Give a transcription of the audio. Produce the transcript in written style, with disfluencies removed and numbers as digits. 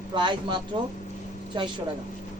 Price মাত্র 400 টাকা।